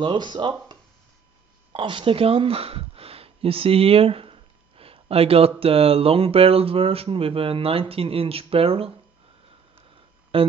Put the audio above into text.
Close up of the gun. You see here, I got the long barreled version with a 19-inch barrel. And